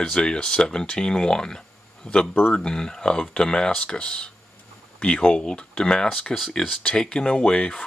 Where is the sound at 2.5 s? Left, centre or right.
Centre.